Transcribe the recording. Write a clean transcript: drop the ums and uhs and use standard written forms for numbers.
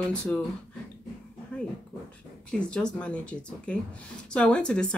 To, hi God, please just manage it, okay? So I went to the